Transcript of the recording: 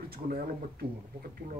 Tiko na yalomatua, vakatulewa